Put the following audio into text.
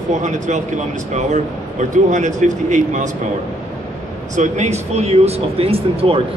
412 kilometers per hour or 258 miles per hour. So it makes full use of the instant torque.